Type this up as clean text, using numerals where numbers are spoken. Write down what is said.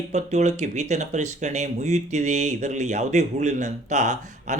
27ಕ್ಕೆ ವೇತನ ಪರಿಷ್ಕರಣೆ ಮುಗಿಯುತ್ತಿದೆ, ಇದರಲ್ಲಿ ಯಾವುದೇ ಹುರುಳಿಲ್ಲ ಅಂತ.